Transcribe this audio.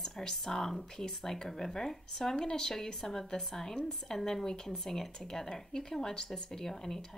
Our song, Peace Like a River. So I'm going to show you some of the signs and then we can sing it together. You can watch this video anytime.